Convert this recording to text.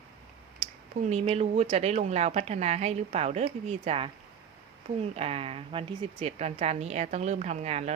พรุ่งนี้ไม่รู้จะได้ลงลาวพัฒนาให้หรือเปล่าเด้อพี่ๆจ๋า พรุ่งวันที่17วันจันทร์นี้แอร์ต้องเริ่มทำงานแล้ว